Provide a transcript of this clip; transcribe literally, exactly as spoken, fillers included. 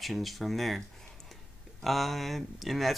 Options from there. Uh, and that's